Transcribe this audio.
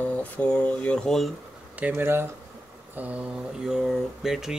For your whole camera, your battery.